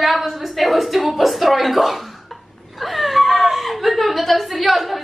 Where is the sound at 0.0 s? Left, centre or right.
Centre.